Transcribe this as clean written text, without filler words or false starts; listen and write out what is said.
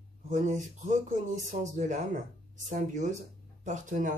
Reconnaissance de l'âme, symbiose, partenariat.